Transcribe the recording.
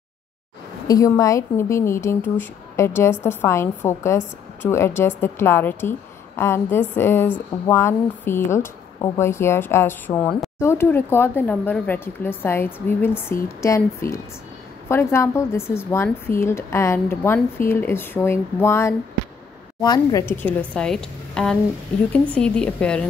You might be needing to adjust the fine focus to adjust the clarity, and this is one field over here as shown. So to record the number of reticulocytes, we will see 10 fields. For example, this is one field, and one field is showing one reticulocyte, and you can see the appearance.